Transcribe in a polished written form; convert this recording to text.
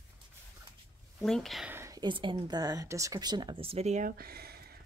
Link is in the description of this video.